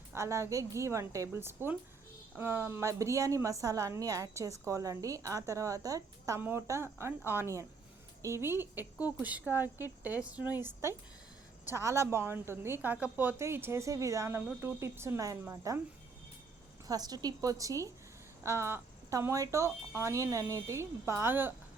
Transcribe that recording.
అలాగే ఘీ 1 table spoon, biryani masala అన్నీ add చేసుకోవాలండి. ఆ తర్వాత tomato and onion, ఇవి ఎక్కువ కుష్కాకి టేస్ట్ను ఇస్తాయి, చాలా బాగుంటుంది. కాకపోతే ఈ చేసే విధానంలో 2 టిప్స్ ఉన్నాయన్నమాట. ఫస్ట్ టిప్ వచ్చి టొమాటో ఆనియన్ అనేది బాగా